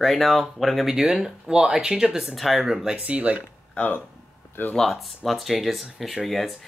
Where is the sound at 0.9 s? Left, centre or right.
Centre.